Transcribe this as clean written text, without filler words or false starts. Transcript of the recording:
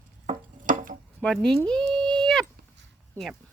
วันนี้เงียบ เงียบ